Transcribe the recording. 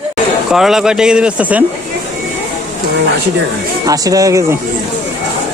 করলা কয়টা কেজি বেচতেছেন? 80 টাকা। 80 টাকা কেজি।